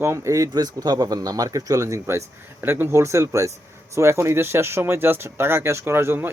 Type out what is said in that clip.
কম এই ড্রেস কোথাও পাবেন না, market challenging price, এটা একদম wholesale price. So এখন ঈদের শেষ সময় জাস্ট টাকা ক্যাশ করার জন্য।